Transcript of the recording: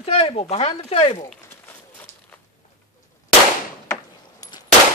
Table, behind the table.